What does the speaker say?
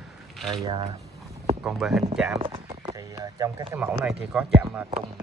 Rồi còn về hình chạm thì trong các cái mẫu này thì có chạm tùng.